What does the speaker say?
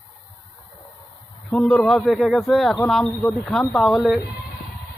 সুন্দরভাবে পেকে গেছে। এখন আম যদি খান তাহলে।